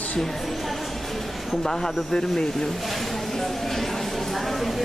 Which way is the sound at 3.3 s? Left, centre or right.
Centre.